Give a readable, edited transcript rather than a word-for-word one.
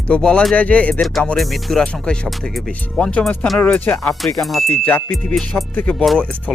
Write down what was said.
তো বলা যায় যে এদের কামড়ে মৃত্যুর আশঙ্কাই সব থেকে বেশি। পঞ্চম স্থানে রয়েছে আফ্রিকান হাতি, যা পৃথিবীর সব থেকে বড় স্থল।